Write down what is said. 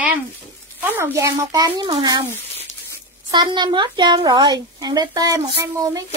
Có màu vàng, màu cam với màu hồng. Xanh em hết trơn rồi. Hàng DT 120 mấy chị.